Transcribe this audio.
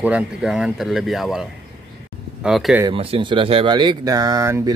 Kurang tegangan terlebih awal. Oke, mesin sudah saya balik dan bila